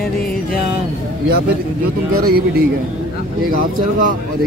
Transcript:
या फिर जो तुम कह रहे हो ये भी ठीक है, एक हाफ चरगा और एक।